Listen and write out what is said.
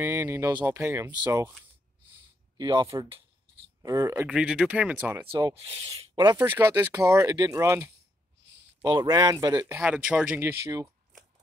Me and he knows I'll pay him, so he offered or agreed to do payments on it. So when I first got this car, it didn't run. Well, it ran, but it had a charging issue.